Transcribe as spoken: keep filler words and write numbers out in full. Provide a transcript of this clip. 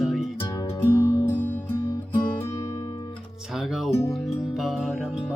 쌓이고 차가운 바람.